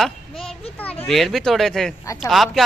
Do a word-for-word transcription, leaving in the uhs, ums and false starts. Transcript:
बेर भी तोड़े। बेर भी तोड़े थे। अच्छा। आप क्या?